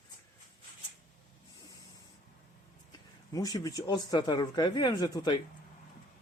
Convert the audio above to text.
Musi być ostra ta rurka. Ja wiem, że tutaj.